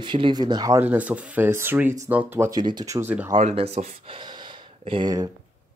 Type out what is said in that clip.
If you live in a hardiness of 3, it's not what you need to choose in a hardiness of.